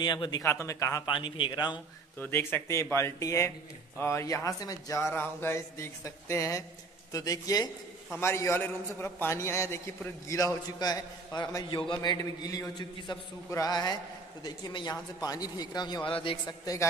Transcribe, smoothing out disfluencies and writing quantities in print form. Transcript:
आपको दिखाता हूँ मैं कहाँ पानी फेंक रहा हूँ। तो देख सकते हैं बाल्टी है और यहाँ से मैं जा रहा हूँ गाइस, देख सकते हैं। तो देखिए हमारे ये वाले रूम से पूरा पानी आया, देखिए पूरा गीला हो चुका है और हमारी योगा मैट भी गीली हो चुकी, सब सूख रहा है। तो देखिए मैं यहाँ से पानी फेंक रहा हूँ, ये वाला देख सकते हैं।